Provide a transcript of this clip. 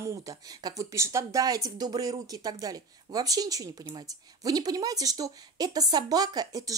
Как вот пишут, отдайте в добрые руки и так далее. Вы вообще ничего не понимаете. Вы не понимаете, что эта собака, это